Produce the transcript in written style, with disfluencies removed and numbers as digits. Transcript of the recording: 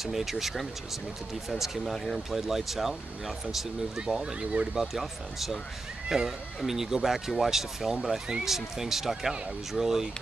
The nature of scrimmages. I mean, if the defense came out here and played lights out and the offense didn't move the ball, then you're worried about the offense. So, I mean, you go back, you watch the film, but I think some things stuck out. I was really